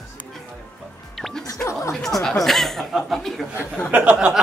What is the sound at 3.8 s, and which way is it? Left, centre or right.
Speech, right.